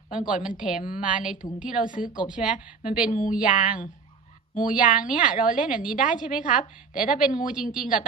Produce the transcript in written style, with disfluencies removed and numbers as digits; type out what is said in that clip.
วันก่อนมันแถมมาในถุงที่เราซื้อกบใช่ไหมมันเป็นงูยาง งูยางเนี่ยเราเล่นแบบนี้ได้ใช่ไหมครับ แต่ถ้าเป็นงูจริงๆกับ